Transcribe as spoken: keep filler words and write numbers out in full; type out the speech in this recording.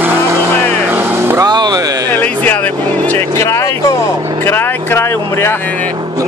Браво, бе! Браво, бе! Еле изяде го, момче. Край, край, край, умря. Не, не, не.